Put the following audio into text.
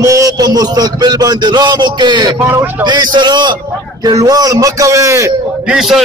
په مستقبل باندې رحم وکړي، دې سره کلوال مکوي، دې سره.